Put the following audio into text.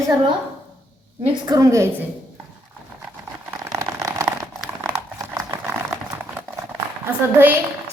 सर्व मिक्स करून घ्यायचे. असं दही.